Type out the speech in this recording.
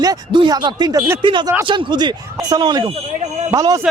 2000, তিনটা দিলে 3000। আসেন খুঁজি। আসসালামু আলাইকুম, ভালো আছেন?